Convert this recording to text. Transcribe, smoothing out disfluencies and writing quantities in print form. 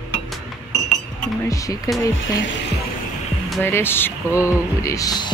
Uma xícara e tem várias cores.